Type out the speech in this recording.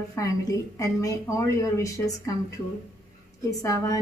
Family and may all your wishes come true. Lisawa.